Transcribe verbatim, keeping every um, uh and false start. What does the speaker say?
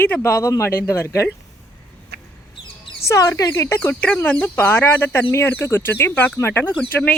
பாவம் அடைந்தவர்கள். ஸோ அவர்கள்கிட்ட குற்றம் வந்து பாராத தன்மையும் இருக்குது, குற்றத்தையும் பார்க்க மாட்டாங்க, குற்றமே.